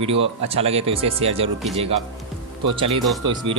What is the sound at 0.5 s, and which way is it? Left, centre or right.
Speech, centre.